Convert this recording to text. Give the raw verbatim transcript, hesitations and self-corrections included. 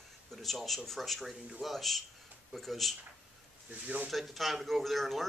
But it's also frustrating to us because if you don't take the time to go over there and learn.